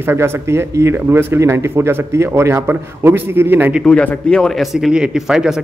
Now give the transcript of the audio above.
जा सकती है, EWS के लिए 94 जा सकती है और यहाँ पर OBC के लिए 92 जा सकती है और SC के लिए 85 जा सकती है।